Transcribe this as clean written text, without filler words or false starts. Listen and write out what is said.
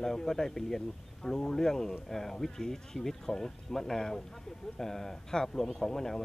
เราก็ได้ไปเรียนรู้เรื่องวิถีชีวิตของมะนาว ภาพรวมของมะนาว